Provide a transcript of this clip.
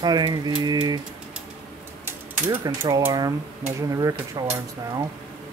Cutting the rear control arm, measuring the rear control arms now.